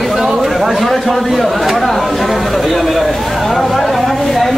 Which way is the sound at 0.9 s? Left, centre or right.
Centre.